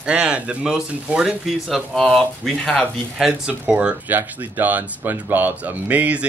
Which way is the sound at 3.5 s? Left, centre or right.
Centre.